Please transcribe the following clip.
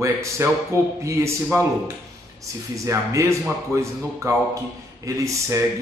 O Excel copia esse valor. Se fizer a mesma coisa no Calc, ele segue.